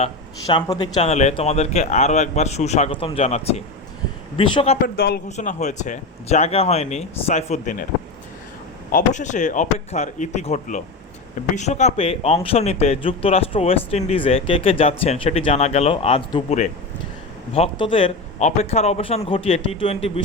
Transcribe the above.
সাম্প্রতিক চ্যানেলে তোমাদেরকে আরও একবার সুস্বাগতম জানাচ্ছি। বিশ্বকাপের দল ঘোষণা হয়েছে, জায়গা হয়নি সাইফুদ্দিনের। অবশেষে অপেক্ষার ইতি ঘটল। বিশ্বকাপে অংশ নিতে যুক্তরাষ্ট্র ওয়েস্ট ইন্ডিজে কে কে যাচ্ছেন সেটি জানা গেল আজ দুপুরে। ভক্তদের অপেক্ষার অবসান ঘটিয়ে টি-20।